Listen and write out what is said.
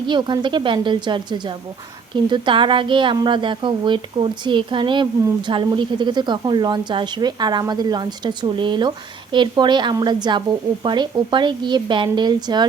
গিয়ে ওখান থেকে ব্যান্ডেল চার্চে যাব। কিন্তু তার আগে আমরা দেখো ওয়েট করছি এখানে ঝালমুড়ি খেতে খেতে কখন লঞ্চ আসবে। আর আমাদের লঞ্চটা চলে এলো। এরপরে আমরা যাব ওপারে, ওপারে গিয়ে ব্যান্ডেল চার্চ।